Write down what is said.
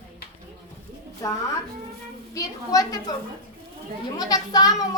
Так. Підходьте. Йому так само.